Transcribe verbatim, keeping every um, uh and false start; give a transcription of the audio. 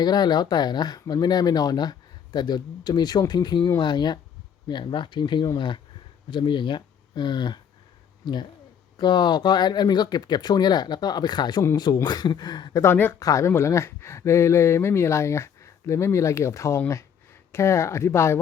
ก็ได้แล้วแต่นะ มันไม่แน่ไม่นอนนะ แต่เดี๋ยวจะมีช่วงทิ้งทิ้งลงมาอย่างเงี้ย เนี่ยเห็นปะทิ้งทิ้งลงมา มันจะมีอย่างเงี้ย เออ เนี่ย ก็ก็แอดแอดมินก็เก็บเก็บช่วงนี้แหละ แล้วก็เอาไปขายช่วงสูงๆ แต่ตอนนี้ขายไปหมดแล้วไง เลยเลยไม่มีอะไรไง เลยไม่มีอะไรเกี่ยวกับทองไง แค่อธิบาย